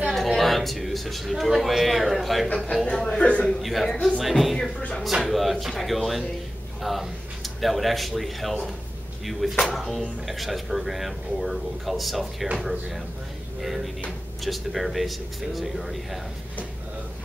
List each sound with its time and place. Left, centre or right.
0.1 s speech: centre
3.2 s a man's voice: left
3.6 s speech: centre
14.4 s speech: centre